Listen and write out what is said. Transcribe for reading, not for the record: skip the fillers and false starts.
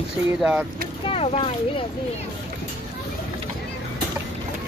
See that. 9 บาทเลยพี่.